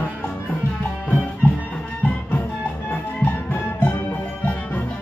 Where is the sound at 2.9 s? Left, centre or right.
Left.